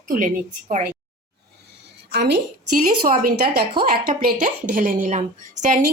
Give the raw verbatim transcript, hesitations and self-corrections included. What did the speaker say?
তুলে নিচ্ছি কড়াই। আমি চিলি সোয়াবিনটা দেখো একটা প্লেটে ঢেলে নিলাম। স্ট্যান্ডিং।